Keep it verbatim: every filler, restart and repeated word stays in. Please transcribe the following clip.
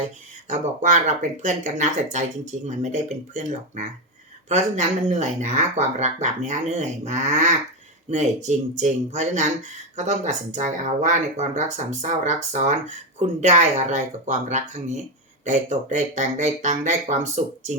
เราบอกว่าเราเป็นเพื่อนกันนะแต่ใจจริง ๆ มันไม่ได้เป็นเพื่อนหรอกนะ เพราะฉะนั้นมันเหนื่อยนะ ความรักแบบนี้เหนื่อยมาก เหนื่อยจริง ๆ เพราะฉะนั้นก็ต้องตัดสินใจเอาว่าในความรักสามเศร้ารักซ้อน คุณได้อะไรกับความรักครั้งนี้ ได้ตบได้แต่งได้ตังได้ความสุขจ